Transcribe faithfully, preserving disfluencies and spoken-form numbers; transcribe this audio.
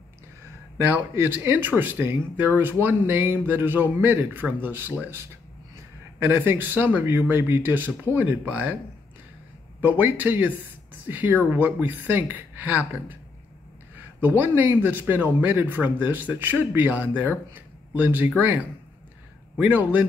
Now, it's interesting, there is one name that is omitted from this list, and I think some of you may be disappointed by it, but wait till you th- hear what we think happened. The one name that's been omitted from this that should be on there, Lindsey Graham. We know Lindsey